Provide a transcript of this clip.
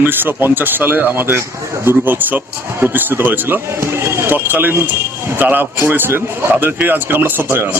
1950 সালে আমাদের দুর্গা উৎসব প্রতিষ্ঠিত হয়েছিল। তৎকালীন যারা করেছিলেন তাদেরকেই আজকে আমরা শ্রদ্ধা জানালাম।